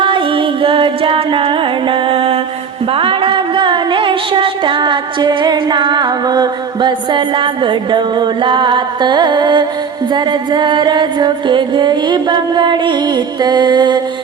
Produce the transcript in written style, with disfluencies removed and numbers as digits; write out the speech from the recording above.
आई गजानन. बाळ गणेश त्याचे नाव, बसला गडवलात, झर झर झोके घेई बंगडीत.